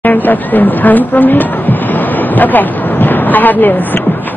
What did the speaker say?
It's actually in time for me. Okay, I have news.